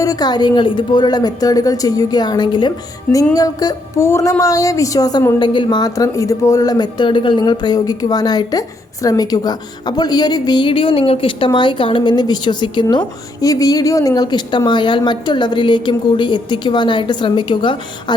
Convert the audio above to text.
ഒരു കാര്യങ്ങൾ ഇതുപോലുള്ള മെത്തേഡുകൾ ചെയ്യുകയാണെങ്കിലും നിങ്ങൾക്ക് പൂർണ്ണമായ വിശ്വാസമുണ്ടെങ്കിൽ മാത്രം ഇതുപോലുള്ള മെത്തേഡുകൾ നിങ്ങൾ പ്രയോഗിക്കുവാനായിട്ട് ശ്രമിക്കുക. അപ്പോൾ ഈ ഒരു വീഡിയോ നിങ്ങൾക്ക് ഇഷ്ടമായി കാണുമെന്ന് വിശ്വസിക്കുന്നു. ഈ വീഡിയോ നിങ്ങൾക്ക് ഇഷ്ടമായാൽ മറ്റുള്ളവരിലേക്കും കൂടി എത്തിക്കുവാനായിട്ട് ശ്രമിക്കുക.